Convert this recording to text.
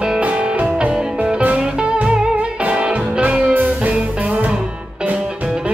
(no speech)